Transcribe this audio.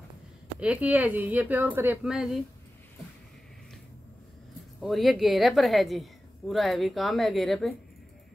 एक ये है जी, ये प्योर क्रेप में है जी, और ये घेरे पर है जी, पूरा हैवी काम है घेरे पे।